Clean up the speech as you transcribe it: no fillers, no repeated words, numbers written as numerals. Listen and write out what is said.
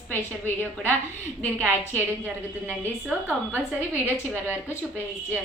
Special video కూడా దీనికి add చేయడం జరుగుతుందండి. So compulsory video చివరి వరకు.